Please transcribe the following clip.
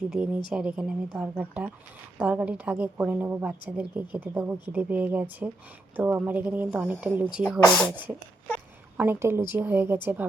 দিয়ে নিয়েছি। আর এখানে আমি তরকারিটা আগে করে নেবো, বাচ্চাদেরকে খেতে দেবো, খিদে পেয়ে গেছে। তো আমার এখানে কিন্তু অনেকটা লুচি হয়ে গেছে, অনেকটাই লুচি হয়ে গেছে।